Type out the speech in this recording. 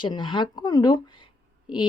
ಹಾಕ್ಕೊಂಡು ಈ.